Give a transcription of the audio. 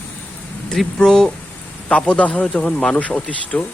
তীব্র তাপদাহ যখন মানুষ অতিষ্ঠ,